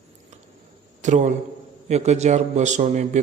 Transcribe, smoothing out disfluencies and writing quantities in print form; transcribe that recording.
Dhrol 1200.